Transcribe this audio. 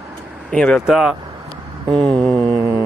In realtà.